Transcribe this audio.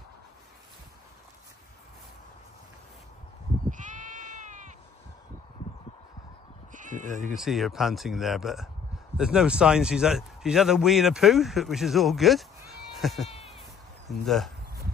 You can see her panting there, but there's no sign she's had a wee and a poo, which is all good. And